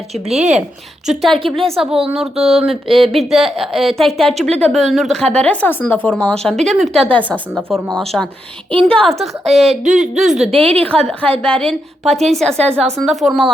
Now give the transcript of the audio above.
Tərkibli, cüt tərkibli hesab olunurdu. Bir də tək tərkibli də bölünürdü xəbər əsasında formalaşan, bir də mübtəda əsasında formalaşan. İndi artıq düzdür, deyirik xəbərin potensiyası əsasında formalaşır.